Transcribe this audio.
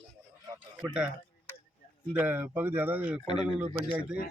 இந்த பகுதி, அதாவது கோடகநல்லூர் பஞ்சாயத்து.